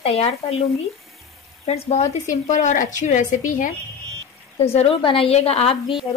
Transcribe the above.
तैयार कर लूँगी। फ्रेंड्स, बहुत ही सिंपल और अच्छी रेसिपी है, तो ज़रूर बनाइएगा आप भी।